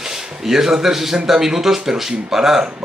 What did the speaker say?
Y es hacer 60 minutos pero sin parar.